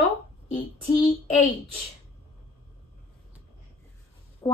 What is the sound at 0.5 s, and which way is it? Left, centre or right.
Speech, centre.